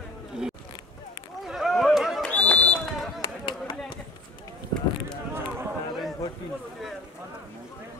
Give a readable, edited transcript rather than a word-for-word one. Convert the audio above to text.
14.